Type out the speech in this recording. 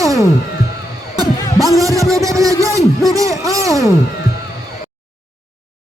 บังเอิญครับลูกนี้ไปยิงลูกนี้โอ้